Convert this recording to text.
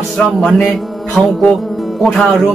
आश्रम भन्ने ठाउँको कोठाहरू।